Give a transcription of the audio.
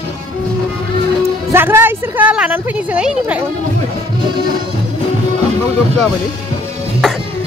जाग्रा इसोरखौ लानानै फैनि जों ओइनिफ्राय। जाबाय।